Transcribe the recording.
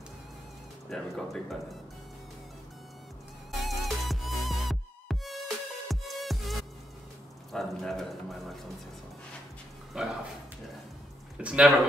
Yeah, we've got Big Ben. I've never in my life done 6-1. I have. Yeah. It's never.